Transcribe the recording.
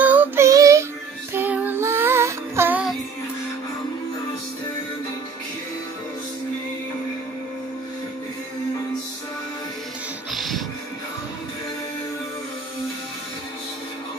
Be paralyzed.